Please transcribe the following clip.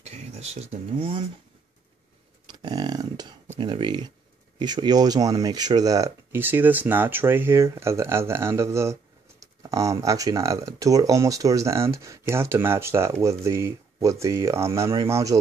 Okay, this is the new one, and we're going to be, you always want to make sure that you see this notch right here at the end of the, actually not at, toward, almost towards the end. You have to match that with the memory module.